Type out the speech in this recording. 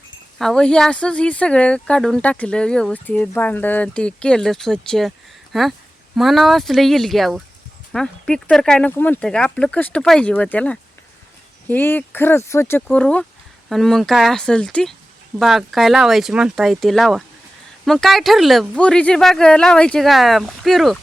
अहो, हे असंच ही सगळं काढून टाकलं व्यवस्थित, बांधण ते केलं स्वच्छ. हां, म्हणावं असलं येईल घ्यावं. हां, पीक तर काय नको म्हणतं का, आपलं कष्ट पाहिजे व त्याला. हे खरंच स्वच्छ करू आणि मग काय असेल ती बाग काय लावायची म्हणताय ते लावा. मग काय ठरलं, बोरीची बाग लावायची का पेरू?